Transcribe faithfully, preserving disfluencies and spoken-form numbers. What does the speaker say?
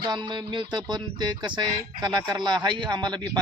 मिळतं, पण ते कसं आहे, कलाकाराला हाही आम्हाला बी.